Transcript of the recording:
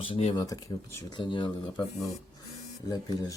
Może nie ma takiego podświetlenia, ale na pewno lepiej leży.